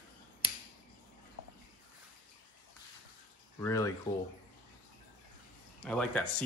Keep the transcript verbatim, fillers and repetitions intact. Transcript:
Really cool. I like that.